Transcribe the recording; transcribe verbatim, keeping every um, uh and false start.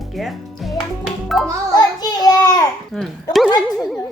게? 어디에? 응. 똑같은.